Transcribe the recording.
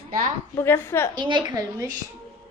Da Burası inek ölmüş.